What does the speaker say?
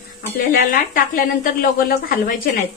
आपल्याला टाकल्यानंतर लगोलग हलवायचे नाहीत.